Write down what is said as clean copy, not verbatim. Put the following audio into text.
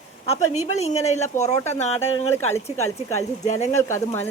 അപ്പം ഇവൾ ഇങ്ങനെയുള്ള പൊറോട്ട നാടകങ്ങൾ കളിച്ച് കളിച്ച് കളിച്ച് ജനങ്ങൾക്കത്.